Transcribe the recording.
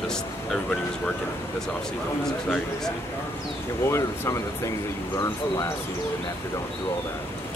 Just everybody was working this offseason. It was exciting to see. Yeah, what were some of the things that you learned from last season after going through all that?